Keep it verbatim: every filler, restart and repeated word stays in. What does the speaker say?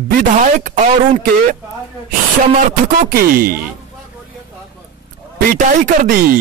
विधायक और उनके समर्थकों की पिटाई कर दी।